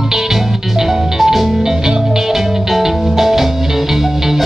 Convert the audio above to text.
(no speech)